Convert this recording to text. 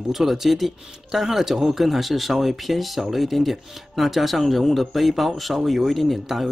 不错的接地，但是它的脚后跟还是稍微偏小了一点点。那加上人物的背包稍微有一点点大，有。